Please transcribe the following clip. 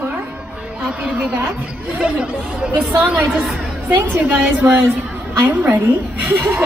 Happy to be back. The song I just sang to you guys was I'm Ready.